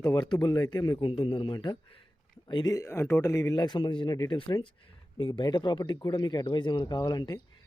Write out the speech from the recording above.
Worthable అయితే మీకు ఉంటుందన్నమాట. ఇది టోటల్ ఈ విల్లాకి సంబంధించిన డీటెయిల్స్ ఫ్రెండ్స్. మీకు బయట ప్రాపర్టీకి కూడా మీకు అడ్వైజ్ ఏమైనా కావాలంటే.